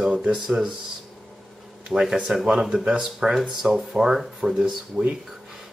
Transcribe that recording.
So this is, like I said, one of the best spreads so far for this week.